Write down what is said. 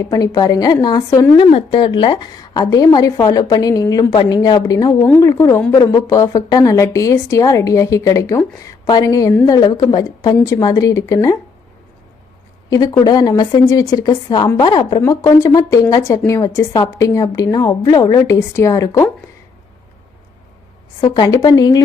பண்ணி பாருங்கள். நான் சொன்ன மெத்தடில் அதே மாதிரி ஃபாலோ பண்ணி நீங்களும் பண்ணீங்க அப்படின்னா உங்களுக்கும் ரொம்ப ரொம்ப பர்ஃபெக்டாக நல்லா டேஸ்டியாக ரெடியாகி கிடைக்கும். பாருங்கள் எந்த அளவுக்கு பஞ்சு மாதிரி இருக்குன்னு. இது கூட நம்ம செஞ்சு வச்சுருக்க சாம்பார், அப்புறமா கொஞ்சமாக தேங்காய் சட்னியும் வச்சு சாப்பிட்டீங்க அப்படின்னா அவ்வளோ அவ்வளோ டேஸ்டியாக இருக்கும். ஸோ கண்டிப்பாக நீங்களும்